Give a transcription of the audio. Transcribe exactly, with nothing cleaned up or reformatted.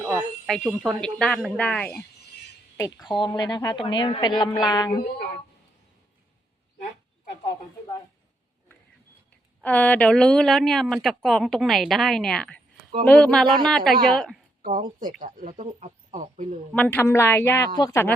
ออกไปชุมชนอีกด้านหนึ่งได้ ติดคลองเลยนะคะ ตรงนี้มันเป็นลำราง นะประกอบกันขึ้นไป เออเดี๋ยวรื้อแล้วเนี่ยมันจะกองตรงไหนได้เนี่ย รื้อมาแล้วน่าจะเยอะ กองเสร็จอะเราต้องเอาออกไปเลย มันทำลายยากพวกสังกะ